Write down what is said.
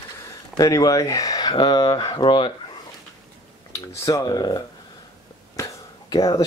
Anyway, right. So, get out of the